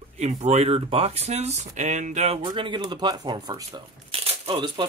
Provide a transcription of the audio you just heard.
embroidered boxes, and we're going to get to the platform first, though. Oh, this platform.